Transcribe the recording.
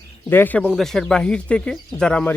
দেশ এবং দেশের বাহির থেকে যারা আমার